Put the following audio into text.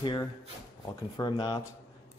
Here, I'll confirm that.